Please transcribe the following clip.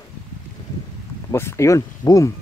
Tapos ayun, boom.